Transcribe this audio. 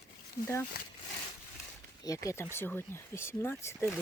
Да. Яке там сьогодні? 18.